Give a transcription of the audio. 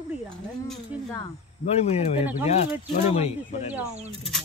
தோனிமணி. தோனிமணி.